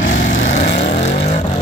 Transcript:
(no speech)